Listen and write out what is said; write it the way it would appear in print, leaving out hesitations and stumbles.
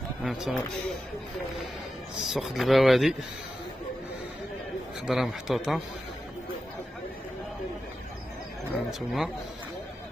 هانتوما السوق البوادي، خضرة محطوطة. هانتوما.